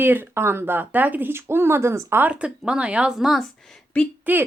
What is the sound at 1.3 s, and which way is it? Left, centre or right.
Speech, right.